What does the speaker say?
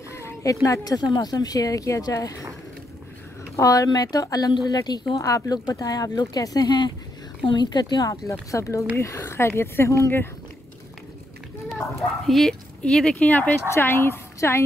इतना अच्छा सा मौसम शेयर किया जाए। और मैं तो अल्हम्दुलिल्लाह ठीक हूँ, आप लोग बताएं आप लोग कैसे हैं। उम्मीद करती हूँ आप लोग सब लोग भी खैरियत से होंगे। ये देखें यहाँ पे चाइनीज़।